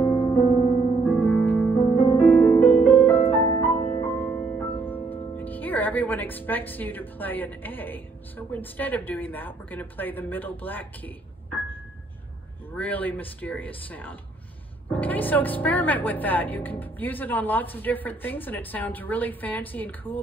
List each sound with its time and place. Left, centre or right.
0.0 s music: left
1.3 s music: centre
3.5 s music: left
5.3 s speech: centre
12.7 s speech: centre